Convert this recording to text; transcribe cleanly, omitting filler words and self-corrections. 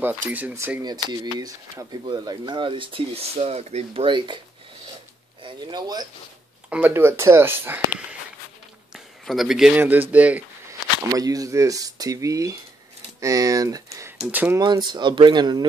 About these Insignia TVs, how people are like, nah, these TVs suck, they break. And you know what? I'm gonna do a test. From the beginning of this day, I'm gonna use this TV, and in 2 months, I'll bring in a new.